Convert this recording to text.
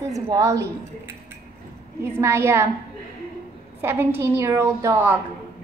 This is Wally. He's my 17-year-old dog.